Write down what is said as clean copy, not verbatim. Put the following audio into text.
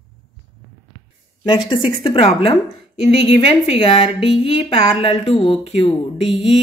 Next sixth problem. In the given figure DE parallel to OQ. DE